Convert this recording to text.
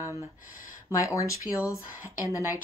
My orange peels and the